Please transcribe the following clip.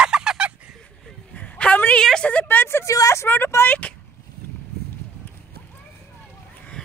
How many years has it been since you last rode a bike?